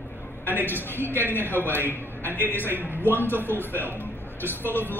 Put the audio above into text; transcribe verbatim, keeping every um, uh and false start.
And they just keep getting in her way, and it is a wonderful film, just full of